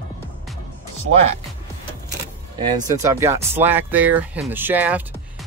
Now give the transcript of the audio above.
Slack. And since I've got slack there in the shaft,